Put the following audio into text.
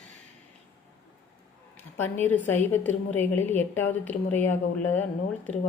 12 சைவ திருமுறைகளில் எட்டாவது திருமுறையாக உள்ள நூல்.